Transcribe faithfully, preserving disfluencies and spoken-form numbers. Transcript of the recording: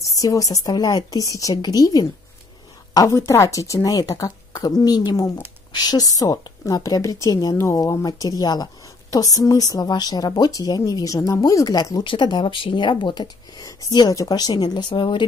Всего составляет тысяча гривен, а вы тратите на это как минимум шестьсот на приобретение нового материала, то смысла в вашей работе я не вижу. На мой взгляд, лучше тогда вообще не работать. Сделать украшение для своего ребенка.